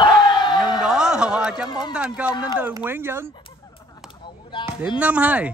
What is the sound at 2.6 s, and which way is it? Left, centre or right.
Speech, centre.